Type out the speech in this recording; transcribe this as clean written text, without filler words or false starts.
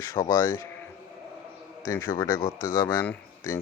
সবাই 300 ফিটে ঘুরতে যাবেন।